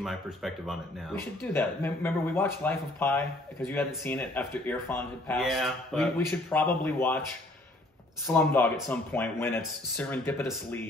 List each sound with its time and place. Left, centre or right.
0.0 s speech: centre
8.3 s speech: centre